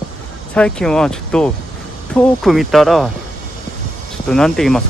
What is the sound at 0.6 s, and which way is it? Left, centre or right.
Speech, centre.